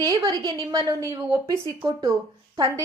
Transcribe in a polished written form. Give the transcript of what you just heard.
ದೇವರಿಗೆ ನಿಮ್ಮನ್ನು ನೀವು ಒಪ್ಪಿಸಿಕೊಟ್ಟು ತಂದೆ.